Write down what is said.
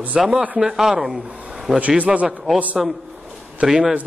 Zamahne Aron, znači Izlazak 8, 13.